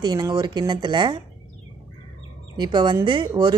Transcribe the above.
ஒரு கிண்ணத்தில். இப்போ வந்து ஒரு